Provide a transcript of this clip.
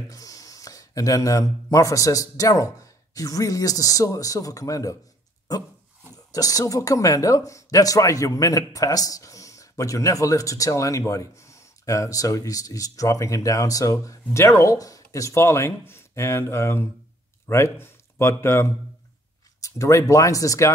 And then Marfa says, Daryl, he really is the Silver Commando. Oh, the Silver Commando? That's right, you minute pest. But you never live to tell anybody. So he's dropping him down. So Daryl is falling, and right? But DeRay blinds this guy.